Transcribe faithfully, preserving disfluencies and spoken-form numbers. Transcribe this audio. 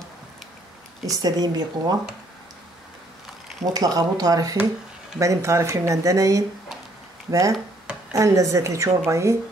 İstediğim bir kıvam. Mutlaka bu tarifi benim tarifimle deneyin ve en lezzetli çorbayı.